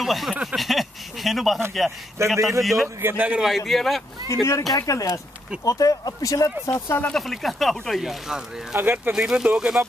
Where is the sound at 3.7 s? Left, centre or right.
Centre.